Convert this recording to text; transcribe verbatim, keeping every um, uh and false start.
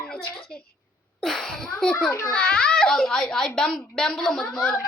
Ne çıkacak? Al, hayır hayır ben ben bulamadım oğlum.